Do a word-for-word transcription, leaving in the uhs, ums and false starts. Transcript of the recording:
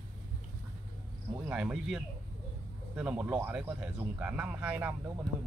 Mỗi ngày mấy viên, tức là một lọ đấy có thể dùng cả năm hai năm nếu mà nuôi.